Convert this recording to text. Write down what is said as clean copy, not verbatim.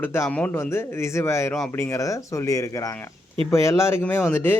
கொடுத்த அமௌண்ட் வந்து ரிசீவ் ஆயிரும் அப்படிங்கிறத சொல்லியிருக்கிறாங்க. இப்போ எல்லாருக்குமே வந்துட்டு.